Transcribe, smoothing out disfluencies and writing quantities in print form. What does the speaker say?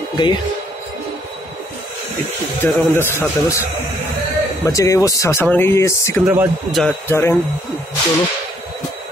गई जगह बंदा साथ है बस। बच्चे गए वो सामान गई, ये सिकंदराबाद जा रहे हैं दोनों।